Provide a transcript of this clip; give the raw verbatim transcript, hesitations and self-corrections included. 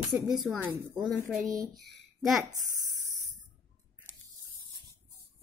Is it this one? Golden Freddy. That's.